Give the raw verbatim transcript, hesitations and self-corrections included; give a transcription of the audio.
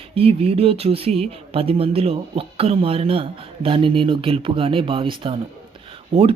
ఈ వీడియో చూసి పది మందిలో ఒక్కరు మారినా దాన్ని నేను గెలుపుగానే భావిస్తాను. ఓడి.